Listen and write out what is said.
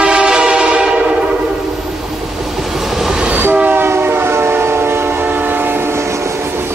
(no speech)